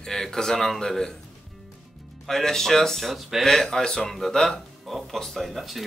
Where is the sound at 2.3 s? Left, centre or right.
Centre.